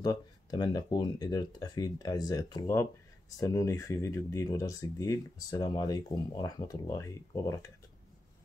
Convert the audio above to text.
أتمنى أكون قدرت أفيد أعزائي الطلاب. استنوني في فيديو جديد ودرس جديد، والسلام عليكم ورحمة الله وبركاته.